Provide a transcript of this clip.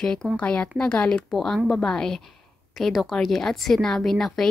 Kung kaya't nagalit po ang babae kay Doc RJ at sinabi na fake.